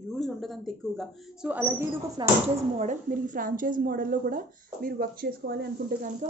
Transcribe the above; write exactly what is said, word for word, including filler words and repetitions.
Use ఉండదు అంత ఎక్కువగా. సో అలాగే ఇది ఒక ఫ్రాంచైజ్ మోడల్. మీరు ఈ ఫ్రాంచైజ్ మోడల్లో కూడా మీరు వర్క్ చేసుకోవాలి అనుకుంటే కనుక.